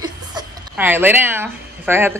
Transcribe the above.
All right, lay down. If I have to